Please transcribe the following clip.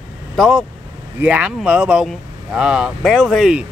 Tốt, giảm mỡ bụng, béo phì.